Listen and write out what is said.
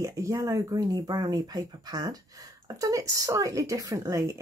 Yellow, greeny, browny paper pad. I've done it slightly differently.